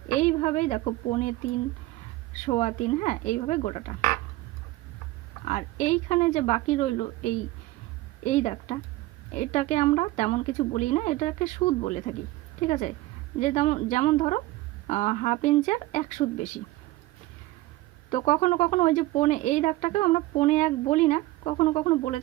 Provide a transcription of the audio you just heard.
এইভাবেই দেখো 2.75, 3.25, হ্যাঁ, এইভাবে গোটাটা। আর এইখানে যে বাকি রইল এই দাগটা, এটাকে আমরা তেমন কিছু বলি না, এটাকে সুত বলে থাকি, ঠিক আছে। যে যেমন ধরো হাফ ইঞ্চের এক সুত বেশি। তো কখনো কখনো ওই যে পৌনে, এই দাগটাকেও আমরা 0.75 বলি না, কখনো কখনো বলে।